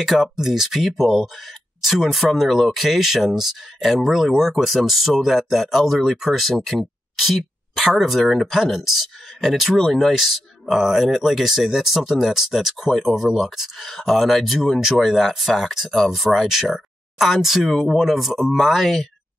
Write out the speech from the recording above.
Up these people to and from their locations and really work with them so that that elderly person can keep part of their independence. And it's really nice. And like I say, that's something that's quite overlooked. And I do enjoy that fact of rideshare. On to one of my